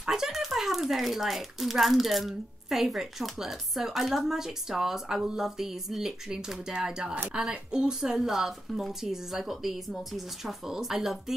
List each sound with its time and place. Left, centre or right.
0.0 s a woman's voice: centre